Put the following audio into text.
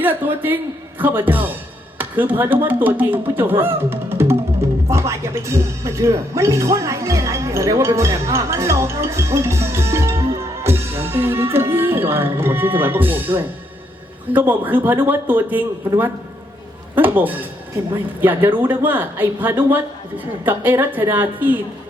เนี่ยตัวจริง ข้าพเจ้า คือพานุวัตรตัวจริงพระเจ้าค่ะ ฝ่าบาทอย่าไปเชื่อ ไม่เชื่อ มันมีคนหลายเล่ห์หลายเหลี่ยม แสดงว่าเป็นคนแอบอ้าง มันหลอกเรานะ เป็นไงนี่เจ้าพี่ เจ้าอาก็หม่อมชื่อสมัยพระโคมด้วยกระหม่อมคือพานุวัตรตัวจริง พนุวัฒน์ กระหม่อม เห็นไหม อยากจะรู้นะว่าไอ้พานุวัตรกับไอ้รัชดาที่